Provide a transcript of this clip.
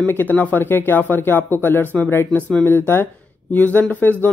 में कितना फ़र्क है, क्या फ़र्क है, आपको कलर्स में, ब्राइटनेस में मिलता है। यूज़र इंटरफेस दोनों।